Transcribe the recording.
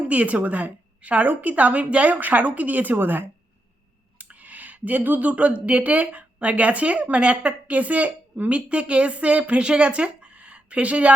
দিয়েছে বোধহয়, শাহরুখ কি তামিম, যাই হোক শাহরুখই দিয়েছে বোধহয়, যে দুটো ডেটে গেছে, মানে একটা কেসে, মিথ্যে কেসে ফেসে গেছে, ফেসে যাওয়ার।